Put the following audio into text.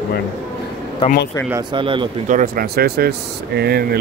Bueno, estamos en la sala de los pintores franceses en el